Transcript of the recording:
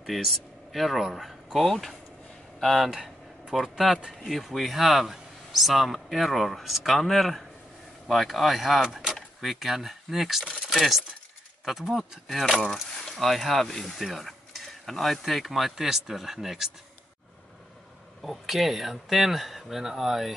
This error code, and for that, if we have some error scanner like I have, we can next test that what error I have in there. And I take my tester next. Okay, and then when I